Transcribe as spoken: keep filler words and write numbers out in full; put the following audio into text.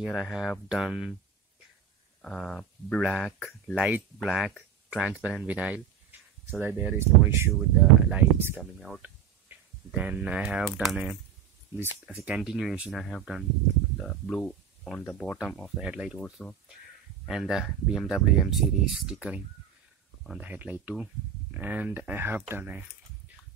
Here I have done uh, black, light black transparent vinyl, so that there is no issue with the lights coming out. Then I have done a this as a continuation, I have done the blue on the bottom of the headlight also, and the B M W M series stickering on the headlight too. And I have done a